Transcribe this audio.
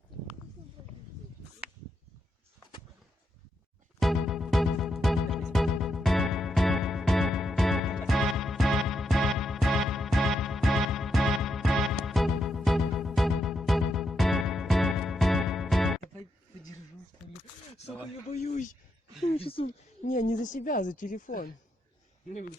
Давай подержу, что ли. Сука, я боюсь. Не, не за себя, за телефон.